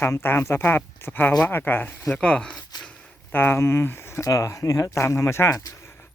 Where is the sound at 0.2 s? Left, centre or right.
Left.